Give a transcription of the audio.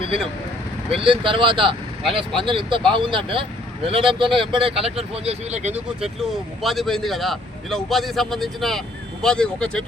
వెళ్ళినాం. వెళ్ళిన తర్వాత ఆయన స్పందన ఎంత బాగుందంటే వెళ్ళడంతోనే ఎంబడే కలెక్టర్ ఫోన్ చేసి వీళ్ళకి ఎందుకు చెట్లు ఉపాధి పోయింది కదా, ఇలా ఉపాధికి సంబంధించిన ఉపాధి ఒక చెట్టు.